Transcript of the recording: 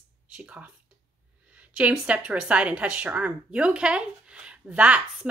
She coughed. James stepped to her side and touched her arm. You okay? That's